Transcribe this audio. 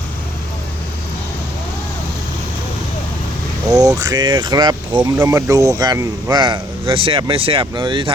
โอเคครับผมเรามาดูกันว่าจะแซ่บไม่แซ่บนะที่